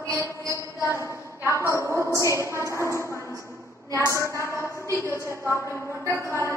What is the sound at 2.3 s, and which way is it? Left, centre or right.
Speech, right.